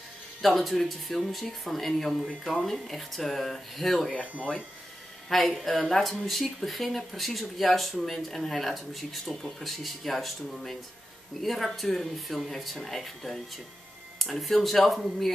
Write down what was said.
Dan natuurlijk de filmmuziek van Ennio Morricone, echt heel erg mooi. Hij laat de muziek beginnen precies op het juiste moment en hij laat de muziek stoppen op precies het juiste moment. En iedere acteur in de film heeft zijn eigen deuntje. En de film zelf moet meer